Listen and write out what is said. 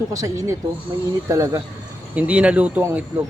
Suka sa init, oh. Mainit talaga. Hindi naluto ang itlog.